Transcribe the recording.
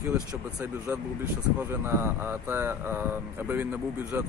Хотіли, щоб цей бюджет був більше схожий на те, аби він не був бюджетом.